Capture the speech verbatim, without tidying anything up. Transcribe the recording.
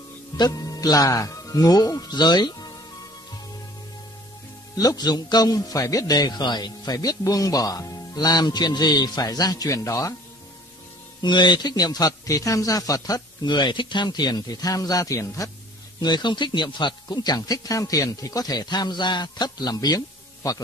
Tức là ngũ giới. Lúc dụng công phải biết đề khởi, phải biết buông bỏ, làm chuyện gì phải ra chuyện đó. Người thích niệm Phật thì tham gia Phật thất, người thích tham thiền thì tham gia thiền thất. Người không thích niệm Phật cũng chẳng thích tham thiền thì có thể tham gia thất làm biếng hoặc.